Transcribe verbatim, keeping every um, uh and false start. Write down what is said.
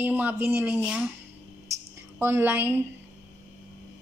Yung mga binili niya online.